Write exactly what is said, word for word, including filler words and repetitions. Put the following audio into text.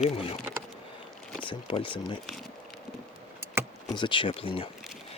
Цим пальцем ми зачеплення.